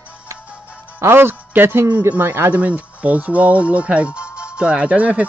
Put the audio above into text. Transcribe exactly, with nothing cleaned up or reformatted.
I was getting my Adamant Buzzwole. Look, I, I don't know if it's